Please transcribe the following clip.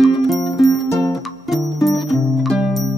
(no speech)